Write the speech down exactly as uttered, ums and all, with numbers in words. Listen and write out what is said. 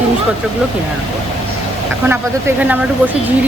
জিনিসপত্রগুলো কিনে আনবো। এখন আপাতত এখানে আমরা একটু বসে জিরিয়ে।